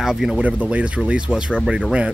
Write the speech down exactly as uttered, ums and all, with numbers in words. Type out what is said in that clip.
you know, whatever the latest release was for everybody to rent.